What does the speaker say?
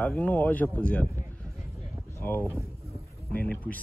Tá vindo ódio, rapaziada. Ó, o neném por